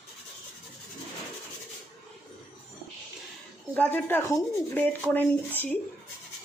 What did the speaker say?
গাজরটা এখন গ্রেট করে নিচ্ছি।